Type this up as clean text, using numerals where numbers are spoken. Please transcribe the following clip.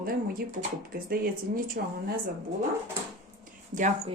Були мої покупки. Здається, нічого не забула. Дякую.